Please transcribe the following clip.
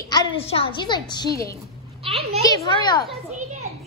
Out of this challenge. He's like cheating. Gabe, hurry up.